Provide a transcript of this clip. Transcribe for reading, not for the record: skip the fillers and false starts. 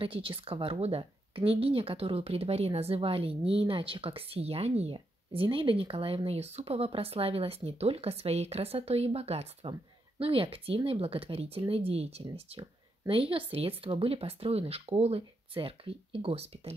Аристократического рода, княгиня, которую при дворе называли не иначе как «Сияние», Зинаида Николаевна Юсупова прославилась не только своей красотой и богатством, но и активной благотворительной деятельностью. На ее средства были построены школы, церкви и госпитали.